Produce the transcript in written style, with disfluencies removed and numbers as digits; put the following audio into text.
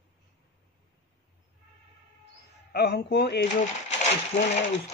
अब हमको ये जो स्टोन है उसको।